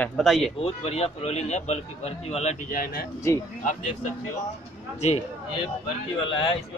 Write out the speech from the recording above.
बताइए। बहुत बढ़िया फ्लोरिंग है, बर्फी वाला डिजाइन है जी। आप देख सकते हो जी। ये बर्फी वाला है, इसमें।